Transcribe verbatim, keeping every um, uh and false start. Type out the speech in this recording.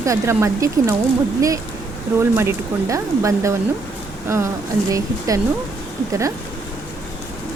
ಅದರ ಮಧ್ಯಕ್ಕೆ ನಾವು ಮೊದಲೇ ರೋಲ್ ಮಾಡಿಟ್ಟುಕೊಂಡ ಬಂದವನ್ನು, ಅಂದರೆ ಹಿಟ್ಟನ್ನು ಈ ಥರ.